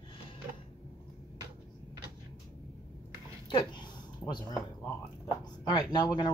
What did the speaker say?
Good. It wasn't really a lot, but all right, now we're going to